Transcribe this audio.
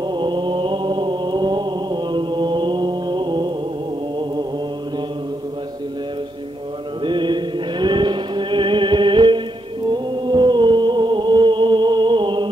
Χριστού του Βασιλέως ημών. Χριστού.